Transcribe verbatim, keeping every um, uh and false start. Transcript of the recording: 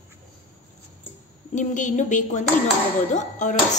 ನಿಮಗೆ ಇನ್ನೂ ಬೇಕು ಅಂದರೆ ಇನ್ನೂ ಹಾಕೋಬೋದು. ಅವ್ರವ್ರ.